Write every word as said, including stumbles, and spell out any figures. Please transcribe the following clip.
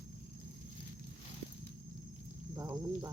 เบามันเบา